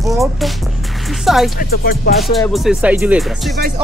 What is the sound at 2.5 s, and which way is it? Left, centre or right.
Speech, centre.